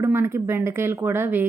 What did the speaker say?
ఇప్పుడు మనకి బెండకాయలు కూడా.